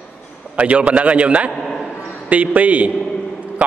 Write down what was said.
ឲ្យយល់ប៉ុណ្ណឹងខ្ញុំណា។ ទី2។